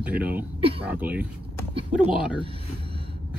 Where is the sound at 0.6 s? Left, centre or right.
Centre.